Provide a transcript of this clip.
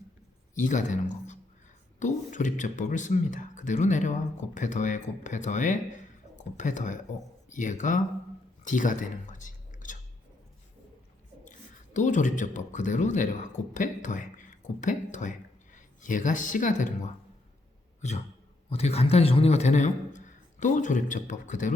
E가 되는 거고. 또 조립제법을 씁니다. 그대로 내려와. 곱해 더해 곱해 더해 곱해 더해. 얘가 D가 되는 거지. 그죠? 또 조립제법 그대로 내려와. 곱해 더해 곱해 더해. 얘가 C가 되는 거야. 그죠? 되게 간단히 정리가 되네요. 또 조립제법 그대로.